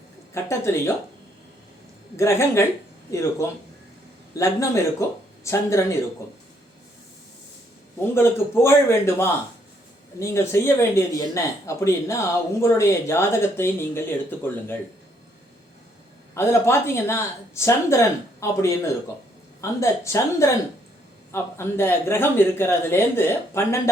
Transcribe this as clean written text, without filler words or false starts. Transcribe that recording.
கட்டத்திலையும் கிரகங்கள் இருக்கும், லக்னம் இருக்கும், சந்திரன் இருக்கும். உங்களுக்கு புகழ் வேண்டுமா? நீங்கள் செய்ய வேண்டியது என்ன அப்படின்னா, உங்களுடைய ஜாதகத்தை நீங்கள் எடுத்துக்கொள்ளுங்கள். அதில் பார்த்தீங்கன்னா சந்திரன் அப்படின்னு இருக்கும். அந்த சந்திரன் அந்த கிரகம் இருக்கிறதுலேருந்து 12.